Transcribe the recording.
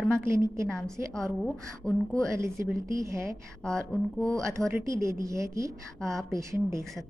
Clinic के नाम से, और वो उनको एलिजिबिलिटी है और उनको अथॉरिटी दे दी है कि आप पेशेंट देख सकते।